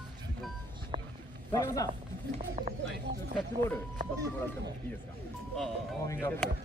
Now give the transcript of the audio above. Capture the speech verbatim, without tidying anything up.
竹山さん、キャッチボールさせてもらってもいいですか？ああ、ウォーミングアップ。